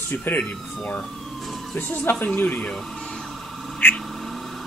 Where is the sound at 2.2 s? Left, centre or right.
Left.